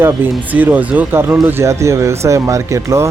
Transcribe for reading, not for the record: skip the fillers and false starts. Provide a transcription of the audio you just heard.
Beans ఈరోజు కర్నూలు జాతీయ వ్యవసాయ మార్కెట్లో.